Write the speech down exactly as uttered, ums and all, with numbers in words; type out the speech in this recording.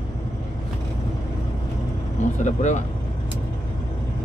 Vamos a la prueba.